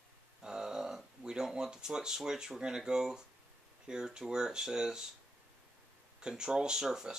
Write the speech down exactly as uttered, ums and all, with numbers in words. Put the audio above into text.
Uh, we don't want the foot switch. We're gonna go here to where it says control surface.